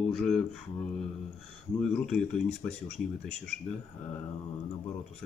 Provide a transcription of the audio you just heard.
Уже, ну, игру ты эту не спасешь, не вытащишь, да? А, наоборот, у